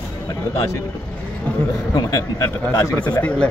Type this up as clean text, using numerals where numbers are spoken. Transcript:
മറ്റത് കാശ് കിട്ടും, മറ്റത് കാശ് കിട്ടില്ല.